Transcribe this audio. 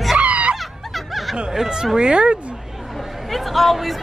It's weird? It's always